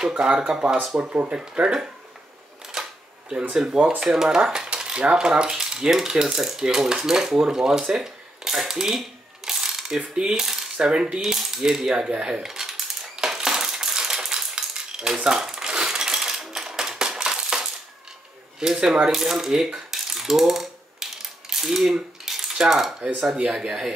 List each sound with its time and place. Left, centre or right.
0.5 s coin: centre
1.0 s speech: right
1.3 s speech: right
2.7 s camera: right
3.8 s coin: centre
4.4 s cutlery: right
10.4 s coin: centre
10.8 s speech: right
11.1 s coin: centre
15.2 s a sound: centre
18.6 s coin: centre
19.9 s mechanisms: centre
22.2 s coin: centre
23.3 s speech: right